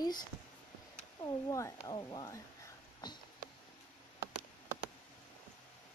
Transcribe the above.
Alright, alright.